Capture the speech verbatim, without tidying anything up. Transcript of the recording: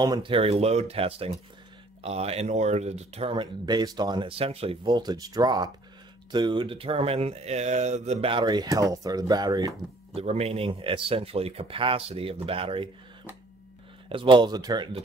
Momentary load testing uh, in order to determine, based on essentially voltage drop, to determine uh, the battery health or the battery, the remaining essentially capacity of the battery, as well as deter-